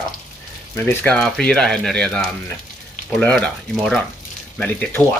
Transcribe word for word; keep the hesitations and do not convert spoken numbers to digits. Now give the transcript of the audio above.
Men vi ska fira henne redan på lördag, imorgon. Med lite tårta.